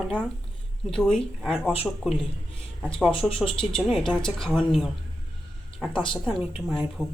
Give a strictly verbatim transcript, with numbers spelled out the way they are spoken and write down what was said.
কলা, দই আর অশোক কলি। আজকে অশোক ষষ্ঠীর জন্য এটা হচ্ছে খাওয়ার নিয়ম। আর তার সাথে আমি একটু মায়ের ভোগ।